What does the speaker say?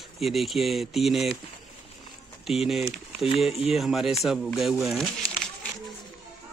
ये देखिए 3 1 3 1, तो ये हमारे सब गए हुए हैं।